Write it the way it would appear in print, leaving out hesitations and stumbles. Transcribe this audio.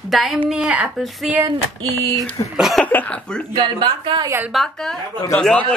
Дай мне апельсин и голбака, ялбака.